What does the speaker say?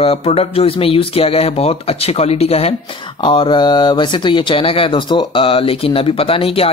Product जो इसमें use किया गया है बहुत अच्छे क्वालिटी का है। और वैसे तो ये चाइना का है दोस्तों, लेकिन अभी पता नहीं कि।